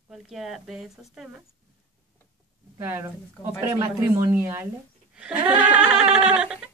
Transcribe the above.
Cualquiera de esos temas. Claro. O prematrimoniales.